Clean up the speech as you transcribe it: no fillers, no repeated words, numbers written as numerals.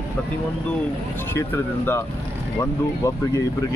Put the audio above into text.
ಪ್ರತಿಯೊಂದು ಕ್ಷೇತ್ರದಿಂದ ಒಂದು ಒಬ್ಬರಿಗೆ ಇಬ್ಬರಿಗೆ.